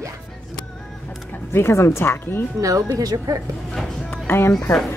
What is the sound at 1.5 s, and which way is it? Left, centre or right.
Speech, left.